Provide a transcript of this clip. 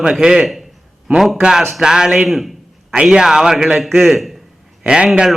மிகு மு.க. ஸ்டாலின் ஐயா அவர்களுக்கு எங்கள்.